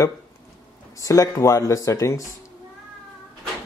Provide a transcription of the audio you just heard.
Select wireless settings.